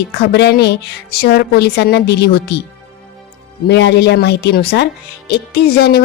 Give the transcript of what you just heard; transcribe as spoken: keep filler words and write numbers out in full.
खबऱ्याने शहर पोलिसांना दिली होती. मिळालेल्या माहितीनुसार एकतीस जानेवारी.